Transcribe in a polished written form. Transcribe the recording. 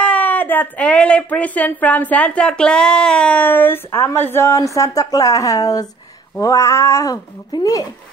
That's early present from Santa Claus. Amazon Santa Claus. Wow. Open it.